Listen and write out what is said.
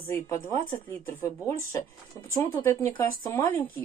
По 20 литров и больше. Но почему-то вот это, мне кажется, маленький.